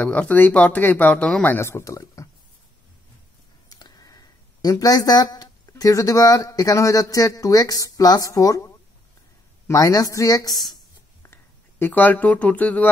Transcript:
লাগবে, অর্থাৎ এই পাওয়ার থেকে এই পাওয়ার তোমাকে মাইনাস করতে লাগবে। Implies that 3 to the power এখানে হয়ে যাচ্ছে 2x plus 4 minus 3x equal to 2 to the.